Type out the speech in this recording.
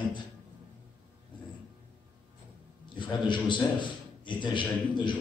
Les frères de Joseph étaient jaloux de Joseph.